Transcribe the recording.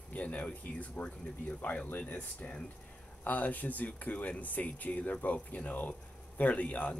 You know, he's working to be a violinist, and Shizuku and Seiji, they're both, you know, fairly young.